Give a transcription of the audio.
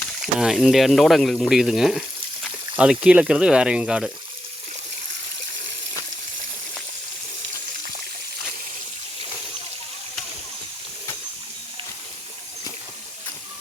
இந்த எண்டோடு எங்களுக்கு முடியுதுங்க. அது கீழே இருக்கிறது வேறு எங்கள் காடு.